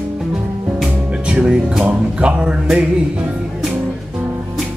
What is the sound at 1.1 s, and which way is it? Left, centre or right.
Music, centre.